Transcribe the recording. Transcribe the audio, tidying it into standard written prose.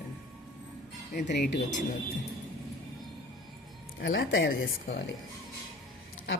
ఎంత నీట్గా వచ్చింది. అలా తయారు చేసుకోవాలి. ఆ.